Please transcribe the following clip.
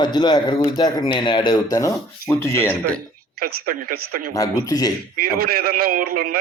మధ్యలో ఎక్కడ కుదిరితే అక్కడ నేను యాడ్ అవుతాను, గుర్తు చేయి అంతే. ఖచ్చితంగా ఖచ్చితంగా. నాకు గుర్తు చేయి. మీరు కూడా ఏదన్నా ఊర్లో ఉన్నా.